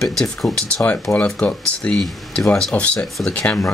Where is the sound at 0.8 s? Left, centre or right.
Left.